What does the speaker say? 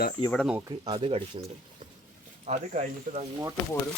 ഇവിടെ നോക്ക്, അത് കടിച്ചിട്ടുണ്ട്. അത് കഴിഞ്ഞിട്ട് അങ്ങോട്ട് പോരും.